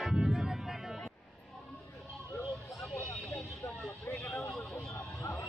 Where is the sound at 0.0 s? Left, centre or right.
Centre.